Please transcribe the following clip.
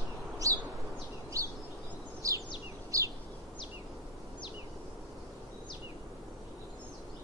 (no speech)